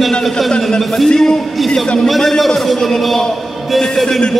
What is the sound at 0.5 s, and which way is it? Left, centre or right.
A man's voice, centre.